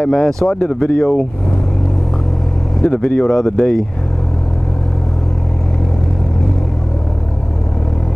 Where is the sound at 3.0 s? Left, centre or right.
Centre.